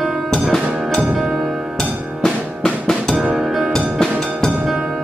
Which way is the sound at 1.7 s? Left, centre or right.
Centre.